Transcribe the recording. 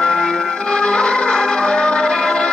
(no speech)